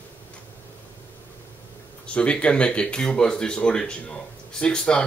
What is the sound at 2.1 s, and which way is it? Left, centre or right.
Speech, centre.